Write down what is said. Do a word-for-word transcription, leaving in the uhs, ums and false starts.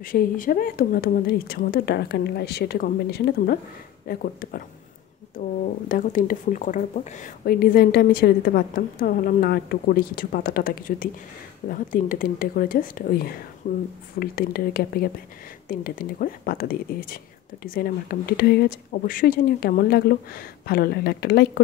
সেই হিসাবে তোমরা তোমাদের ইচ্ছা মতো dark and light শেডের কম্বিনেশনে তোমরা এটা করতে পারো। তো দেখো তিনটে ফুল করার পর ওই ডিজাইনটা আমি ছেড়ে দিতে পারতাম, তো ভাবলাম না একটু করি, কিছু পাতা টাতা কিছু দিই। দেখো তিনটে তিনটে করে জাস্ট ওই ফুল তিনটে গ্যাপে গ্যাপে তিনটে তিনটে করে পাতা দিয়ে দিয়েছি। তো ডিজাইন আমার কমপ্লিট হয়ে গেছে। অবশ্যই জানিও কেমন লাগলো, ভালো লাগলে একটা লাইক করে।